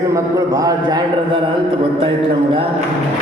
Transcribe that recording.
ಮಕ್ಕಳು ಭಾಳ ಜಾಣ್ರದಾರ ಅಂತ ಗೊತ್ತಾಯ್ತು ನಮ್ಗೆ.